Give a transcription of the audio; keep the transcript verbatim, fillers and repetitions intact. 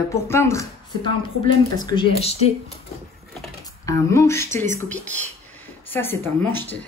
Pour peindre, c'est pas un problème parce que j'ai acheté un manche télescopique. Ça, c'est un manche.